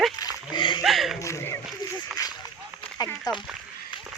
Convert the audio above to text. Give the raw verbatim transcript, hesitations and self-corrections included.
একদম।